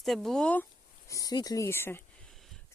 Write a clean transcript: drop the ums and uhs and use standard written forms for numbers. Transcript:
Стебло світліше.